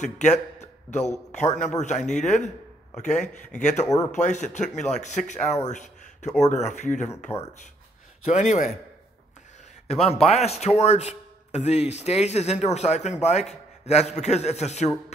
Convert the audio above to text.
To get the part numbers I needed, okay, and get the order placed, it took me like 6 hours to order a few different parts. So anyway, if I'm biased towards the Stages indoor cycling bike, that's because it's a